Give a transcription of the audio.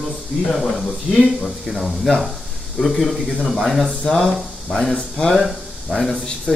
플러스 b라고 하는 것이 어떻게 나오느냐? 이렇게 계산하면 마이너스 4, 마이너스 8, 마이너스 14.